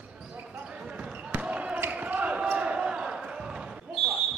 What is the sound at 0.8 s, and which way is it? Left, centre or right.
Basketball bounce, centre.